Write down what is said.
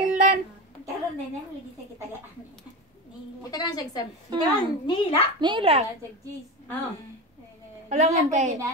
Lan. Karon na lagi sa kitagaan. Nila. Kita kan siya sab. Kita nila. Nila. Sa cheese. Oh. Alangan kay.